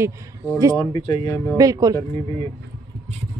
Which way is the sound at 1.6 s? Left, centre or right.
Centre.